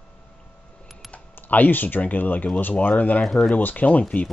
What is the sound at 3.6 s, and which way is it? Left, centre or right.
Speech, left.